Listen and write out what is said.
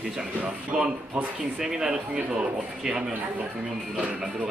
되지 않을까. 이번 버스킹 세미나를 통해서 어떻게 하면 그런 공연 문화를 만들어.